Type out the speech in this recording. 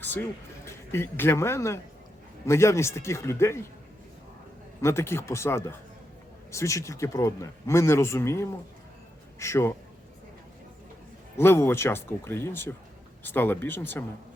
Сил. І для мене наявність таких людей на таких посадах свідчить тільки про одне: ми не розуміємо, що левова частка українців стала біженцями.